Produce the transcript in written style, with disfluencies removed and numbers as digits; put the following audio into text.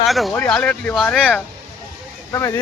આગળ હોળી હાલે એટલી વારે તમે.